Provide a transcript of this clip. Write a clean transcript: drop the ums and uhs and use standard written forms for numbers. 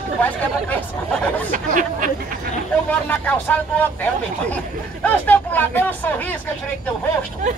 Quase quebra o pescoço. Eu moro na calçada do hotel, meu irmão. Antes de eu pular pelo sorriso que eu tirei do teu rosto,